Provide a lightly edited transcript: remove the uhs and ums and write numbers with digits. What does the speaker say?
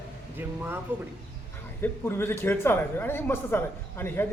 झिम्मा फुगडी. हा, हे पूर्वीचे खेळ चालायचे आणि हे मस्त चालायचे आणि ह्या.